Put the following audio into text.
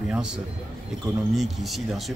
Économique ici dans ce